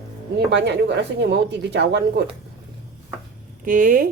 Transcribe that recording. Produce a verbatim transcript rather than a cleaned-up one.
Ni banyak juga rasanya, mau tiga cawan kot. Okey.